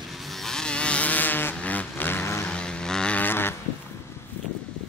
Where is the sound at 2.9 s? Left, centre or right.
Centre.